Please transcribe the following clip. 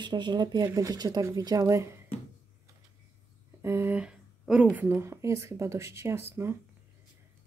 Myślę, że lepiej jak będziecie tak widziały równo. Jest chyba dość jasno.